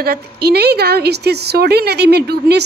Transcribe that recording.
इनई गांव स्थित सोढ़ी नदी में डूबने।